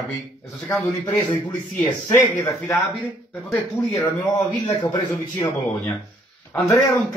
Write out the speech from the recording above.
E sto cercando un'impresa di pulizie seria ed affidabile per poter pulire la mia nuova villa che ho preso vicino a Bologna. Andrea Roncalli.